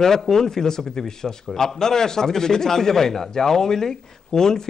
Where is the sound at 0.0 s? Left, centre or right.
Centre.